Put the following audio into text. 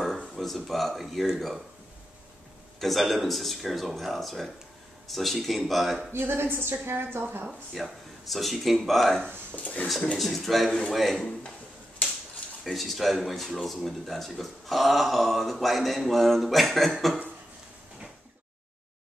Was about a year ago, because I live in Sister Karen's old house, right? So she came by. You live in Sister Karen's old house? Yeah. So she came by, and she's driving away. And she's driving away, and she rolls the window down. She goes, ha ha, the white man won, the white man won.